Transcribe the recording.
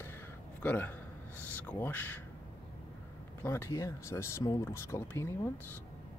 I've got a squash plant here, so small little scallopini ones.